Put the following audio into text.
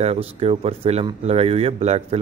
उसके ऊपर फिल्म लगाई हुई है, ब्लैक फिल्म।